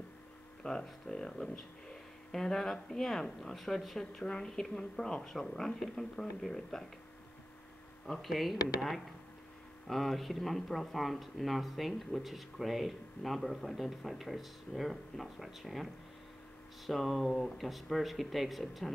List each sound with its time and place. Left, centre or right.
0.6 s speech: centre
8.1 s speech: centre
9.8 s speech: centre